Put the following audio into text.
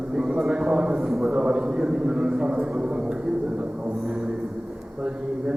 Wollte aber nicht lesen, wenn dann Weil die werden.